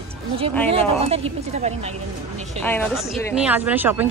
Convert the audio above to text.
मुझे the one that he picked it up, I didn't like it initially. I know, this is really इतनी आज मैंने shopping.